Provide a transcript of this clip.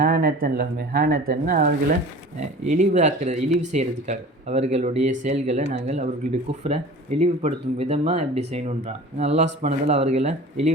இஹானத்தன் லஹும், இஹானத்தன்னா அவர்களை இழிவாக்குறது, இழிவு செய்கிறதுக்காக அவர்களுடைய செயல்களை நாங்கள் அவர்களுடைய குஃப்ரை இழிவுபடுத்தும் விதமாக இப்படி செய்யணுன்றான். அல்லாஹ் சுப்ஹானஹு வ தஆலா அவர்களை இழிவு.